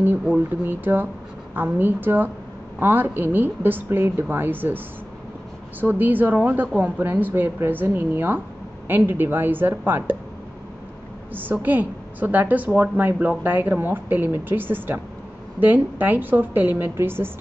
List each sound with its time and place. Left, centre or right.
0.7 s a woman's voice: right
11.3 s a woman's voice: right